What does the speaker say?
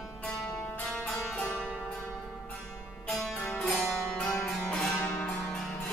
(no speech)